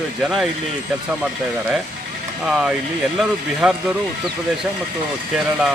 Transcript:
ಜನ ಇಲ್ಲಿ ಕೆಲಸ ಮಾಡ್ತಾ ಇದ್ದಾರೆ. ಇಲ್ಲಿ ಎಲ್ಲರೂ ಬಿಹಾರದವರು, ಉತ್ತರ ಪ್ರದೇಶ ಮತ್ತು ಕೇರಳ.